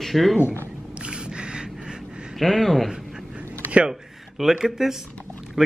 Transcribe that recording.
Chew. Damn. Yo, look at this. Look.